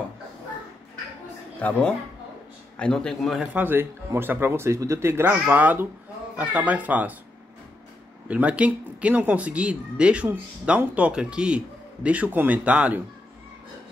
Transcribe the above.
Tá bom? Aí não tem como eu refazer, mostrar pra vocês. Podia ter gravado pra ficar mais fácil. Mas quem não conseguir, dá um toque aqui, deixa o comentário.